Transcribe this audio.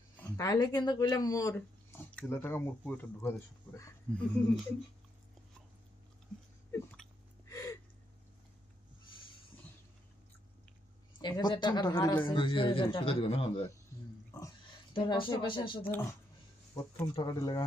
তাহলে কিন্তু কইলাম মোর। 3 টাকা মোর পুরোটা ঢুকা দে শুট করে। 1000 টাকা ধার আছে, 6000 টাকা। ধরো, আসো, এপাশে আসো, ধরো। প্রথম টাকাটি লাগা।